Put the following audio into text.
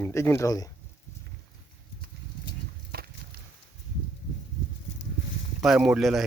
एक मिनिट राहू दे. पाय मोडलेला आहे.